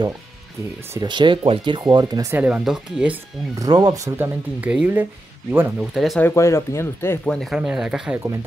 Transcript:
Que se lo lleve cualquier jugador que no sea Lewandowski es un robo absolutamente increíble. Y bueno, me gustaría saber cuál es la opinión de ustedes. Pueden dejarme en la caja de comentarios.